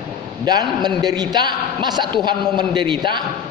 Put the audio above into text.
Dan menderita, masa Tuhan mau menderita?